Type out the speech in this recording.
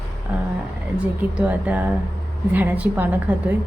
जे की तो आता झाडाची पानं खातोय.